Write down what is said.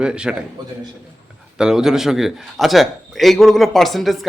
সেটাই। ওজনের সাথে। তাহলে ওজনের সঙ্গে। আচ্ছা, এই গরুগুলোর পার্সেন্টেজ।